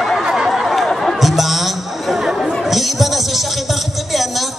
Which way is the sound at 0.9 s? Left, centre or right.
Centre.